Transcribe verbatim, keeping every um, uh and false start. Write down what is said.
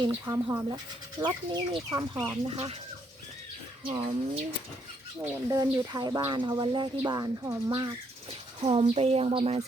ลิ่นความหอมแล้วล็อตนี้มีความหอมนะคะ หอม โน่นเดินอยู่ท้ายบ้านนะคะวันแรกที่บานหอมมาก หอมไปยังประมาณ